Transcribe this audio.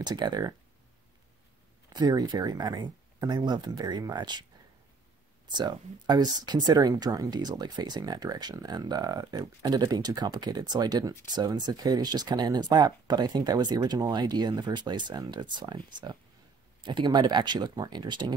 Together. Very, very many. And I love them very much. So I was considering drawing Diesel like facing that direction, and it ended up being too complicated, so I didn't. So instead, Coyote's just kind of in his lap, but I think that was the original idea in the first place, and it's fine. So I think it might have actually looked more interesting.